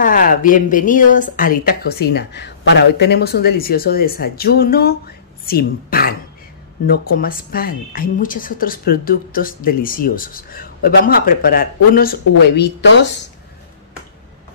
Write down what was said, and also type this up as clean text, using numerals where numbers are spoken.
Bienvenidos a Alita Cocina. Para hoy tenemos un delicioso desayuno sin pan. No comas pan, hay muchos otros productos deliciosos. Hoy vamos a preparar unos huevitos.